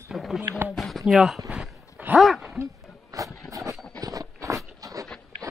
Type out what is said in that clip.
सब कुछ। या। हाँ।